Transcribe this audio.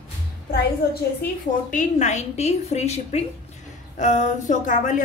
Price వచ్చేసి 1490 free shipping. So కావాలి.